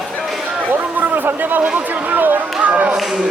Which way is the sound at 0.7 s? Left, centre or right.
Right.